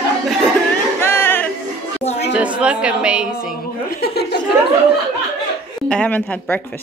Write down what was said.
Just look amazing. I haven't had breakfast.